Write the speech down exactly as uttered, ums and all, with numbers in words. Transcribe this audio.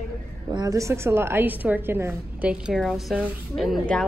Wow, this looks a lot. I used to work in a daycare also in Dallas.